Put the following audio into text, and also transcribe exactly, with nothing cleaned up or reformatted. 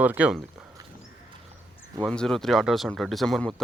వరకే ఉంది. One zero three orders అంటారు. డిసెంబర్ మొత్తం.